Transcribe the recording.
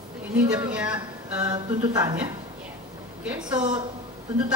Ini dia punya tuntutan ya. Okay, so tuntutan.